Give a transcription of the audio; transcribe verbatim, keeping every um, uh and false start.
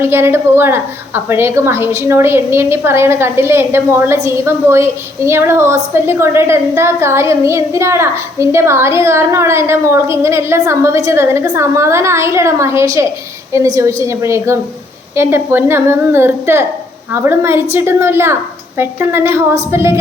വിളിക്കാനായിട്ട് പോവാണ്. അപ്പോഴേക്ക് മഹേഷിനോട് എണ്ണി എണ്ണി പറയണ, കണ്ടില്ലേ എന്റെ മോളുടെ ജീവൻ പോയി, ഇനി അവളെ ഹോസ്പിറ്റലിൽ കൊണ്ടുപോയിട്ട് എന്താ കാര്യം? നീ എന്തിനാടാ, നിന്റെ ഭാര്യ കാരണമാടാ എന്റെ മോൾക്ക് ഇങ്ങനെയെല്ലാം സംഭവിച്ചത്, നിനക്ക് സമാധാനം ആയില്ലടാ മഹേഷേ എന്ന് ചോദിച്ചു കഴിഞ്ഞപ്പോഴേക്കും, എന്റെ പൊന്നമ്മ ഒന്ന് നിർത്ത്, അവൾ മരിച്ചിട്ടൊന്നുമില്ല, പെട്ടെന്ന് തന്നെ ഹോസ്പിറ്റലിലേക്ക്.